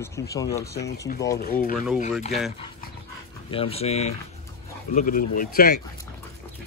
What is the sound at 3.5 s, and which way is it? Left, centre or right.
Speech, centre.